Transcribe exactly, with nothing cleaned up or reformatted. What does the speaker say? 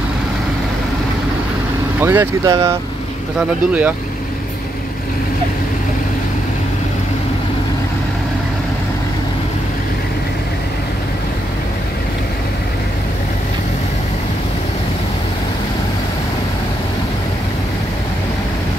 Oke guys, kita ke sana dulu ya.